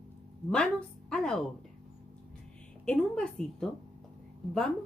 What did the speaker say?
Manos a la obra. En un vasito vamos